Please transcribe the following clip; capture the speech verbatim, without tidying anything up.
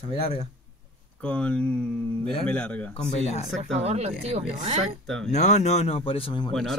B larga. Con B larga. Con B larga. Sí, Por favor, los chivos, ¿no? ¿Eh? Exactamente. No, no, no, por eso mismo. Bueno, ahora.